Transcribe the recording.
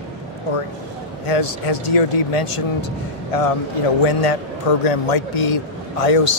Or has DoD mentioned, when that program might be IOC?